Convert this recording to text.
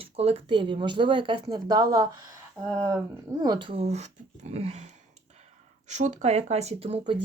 В колективі, можливо, якась невдала ну, от, шутка якась і тому подібне.